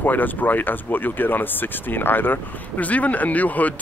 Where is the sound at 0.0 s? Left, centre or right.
Left.